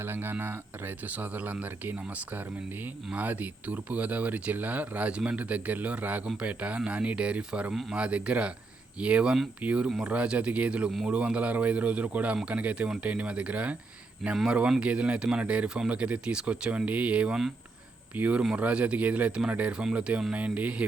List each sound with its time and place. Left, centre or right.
0.0 s speech: right
7.7 s speech: centre